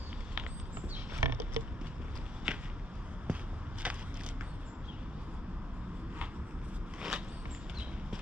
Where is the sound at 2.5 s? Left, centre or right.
Centre.